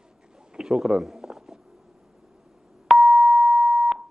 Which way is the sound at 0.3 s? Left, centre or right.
Centre.